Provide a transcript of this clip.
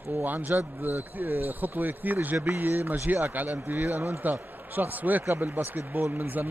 وعن جد خطوة كثير إيجابية مجيئك على ال MTV، لأنه انت شخص واكب ال basketball من زمان.